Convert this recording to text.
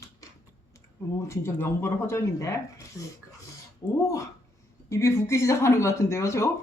오, 진짜 명불허전인데? 그러니까. 오, 입이 붓기 시작하는 것 같은데요, 저?